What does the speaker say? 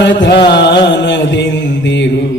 ಧ್ಯಾನದಿಂದಿರು.